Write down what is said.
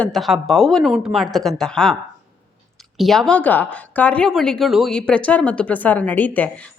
ಭಾವವನ್ನು ಉಂಟು ಮಾಡ್ತಕ್ಕಂತಹ ಯಾವಾಗ ಕಾರ್ಯಾವಳಿಗಳು ಈ ಪ್ರಚಾರ ಮತ್ತು ಪ್ರಸಾರ ನಡೆಯುತ್ತೆ.